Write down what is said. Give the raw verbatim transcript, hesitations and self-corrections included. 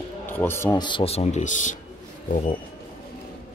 trois cent soixante-dix euros.